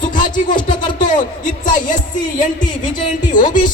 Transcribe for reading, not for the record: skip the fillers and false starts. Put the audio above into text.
सुखाची गोष्ट करतो. इथचा SC, NT, VJNT, OBC.